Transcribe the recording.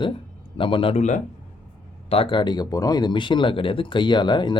நம்ம நடுவில் டாக்கா அடிக்க போகிறோம். இது மிஷினில் கிடையாது, கையால். இந்த